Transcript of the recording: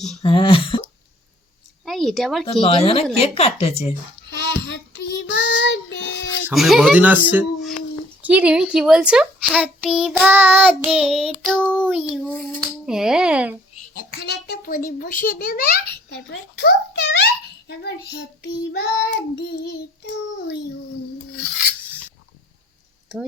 হ্যাঁ। এই এটা আবার কেকের তোর বাবা যেন মতো কেক কাটতেছে। হ্যাঁ, হ্যাপি বার্থডে। সামনে বড়দিন আসছে। কি রিমি, কি বলছো? Happy birthday to you. হ্যাঁ। এখানে একটা প্রদীপ বসিয়ে দেবে, তারপরে ফুঁক দেবে, তারপর happy birthday to you. তুমি।